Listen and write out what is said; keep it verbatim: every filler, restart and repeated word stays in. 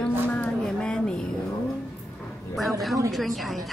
今晚嘅 menu，welcome drink 係。